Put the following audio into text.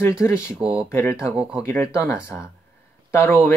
들으시고 배를 타고 거기를 떠나사 따로.